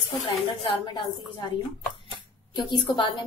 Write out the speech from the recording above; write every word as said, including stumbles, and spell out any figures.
इसको grinder jar में डालती हुई जा रही हूँ क्योंकि इसको बाद में।